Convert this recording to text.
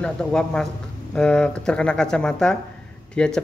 Atau uap terkena kacamata, dia cepat.